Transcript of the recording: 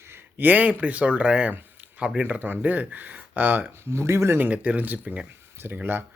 ஏன் இப்படி சொல்கிறேன் அப்படின்றத வந்து முடிவில் நீங்கள் தெரிஞ்சுப்பீங்க, சரிங்களா?